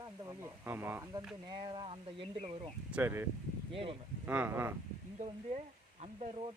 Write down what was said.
அந்த வழி. ஆமாம். அங்கேருந்து நேராக அந்த எண்டில் வரும். சரி. ஏரி. ஆ ஆ. இங்கே வந்து அந்த ரோட்.